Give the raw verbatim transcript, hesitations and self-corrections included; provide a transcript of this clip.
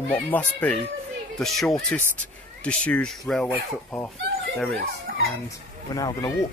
What must be the shortest disused railway footpath there is, and we're now going to walk.